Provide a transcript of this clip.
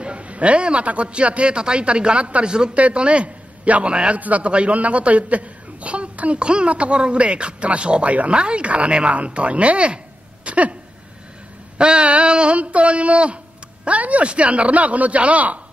またこっちが手叩いたりがなったりするってえとね、野暮なやつだとかいろんなこと言って、本当にこんなところぐらい勝手な商売はないからね、まあ本当にね。ああ、もう本当にもう、何をしてやんだろうな、このうちはな。